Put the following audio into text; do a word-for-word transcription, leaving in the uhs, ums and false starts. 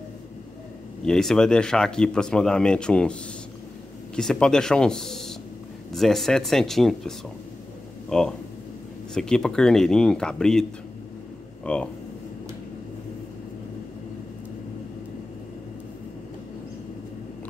E aí você vai deixar aqui aproximadamente uns... Aqui você pode deixar uns dezessete centímetros, pessoal. Ó. Isso aqui é pra carneirinho, cabrito. Ó.